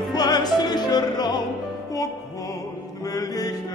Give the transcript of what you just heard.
Festlicher Raum, wo goldene Lichter.